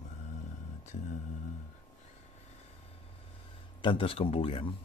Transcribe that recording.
Tantes com vulguem.